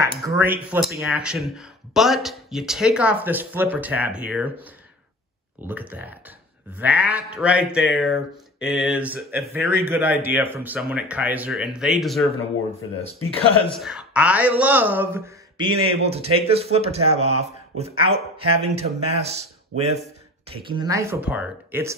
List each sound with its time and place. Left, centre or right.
0.0 s speech: centre
5.6 s speech: centre
13.7 s speech: centre